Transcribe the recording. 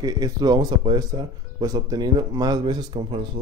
Que esto lo vamos a poder estar pues obteniendo más veces conforme.